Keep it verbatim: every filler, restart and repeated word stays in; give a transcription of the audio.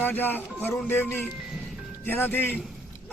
રાજા વરુણ દેવની, જેનાથી.